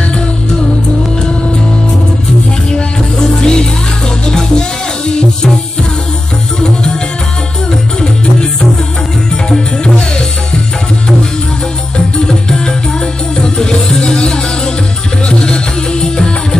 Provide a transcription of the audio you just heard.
Menunggumu. Nyanyi bareng Rudi, semuanya. Demi cinta ku rela untuk berpisah. Kita takkan bersua. Bila.